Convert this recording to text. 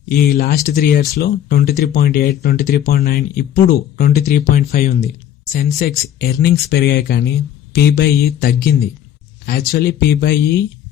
ఈ లాస్ట్ 3 ఇయర్స్లో 23.8, 23.9, ఇప్పుడు 23.5 ఉంది. సెన్సెక్స్ ఎర్నింగ్స్ పెరిగాయి కానీ P/E తగ్గింది. Actually P/E.